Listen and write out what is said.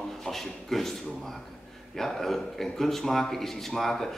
Als je kunst wil maken. Ja, en kunst maken is iets maken.